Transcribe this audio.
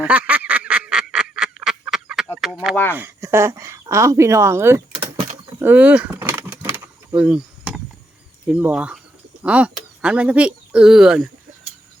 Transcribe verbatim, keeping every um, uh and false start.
เอาโต๊ะมาว่าง เอาพี่น้องเอ้ย เออ มึง เห็นบ่ เอาหันมาทางพี่เออ